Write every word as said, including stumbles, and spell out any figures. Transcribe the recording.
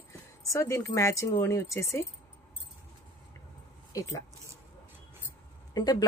So దీనికి matching ఓణి వచ్చేసి ఇట్లా. అంటే.